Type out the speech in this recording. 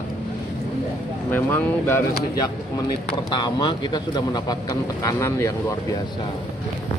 Memang dari sejak menit pertama kita sudah mendapatkan tekanan yang luar biasa.